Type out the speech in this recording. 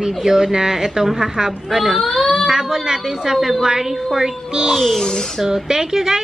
Video na itong habol natin sa February 14. So, thank you guys.